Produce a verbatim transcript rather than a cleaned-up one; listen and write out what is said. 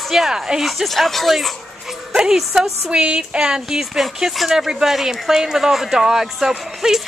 Yeah, he's just absolutely, but he's so sweet, and he's been kissing everybody and playing with all the dogs. So please.